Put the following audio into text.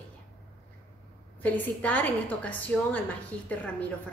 Felicitar en esta ocasión al magíster Ramiro.